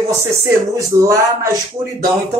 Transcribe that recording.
Você ser luz lá na escuridão. Então,